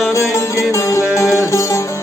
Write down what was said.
Enginlere.